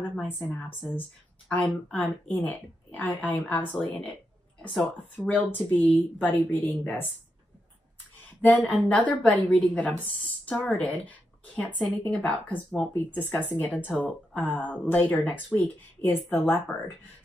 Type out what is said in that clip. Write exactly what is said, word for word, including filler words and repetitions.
Of my synapses. I'm, I'm in it. I, I am absolutely in it. So thrilled to be buddy reading this. Then another buddy reading that I've started, can't say anything about because won't be discussing it until uh, later next week, is The Leopard.